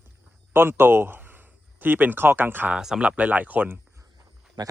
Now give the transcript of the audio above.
ต้นโต ที่เป็นข้อกังขาสำหรับหลาย ๆ คน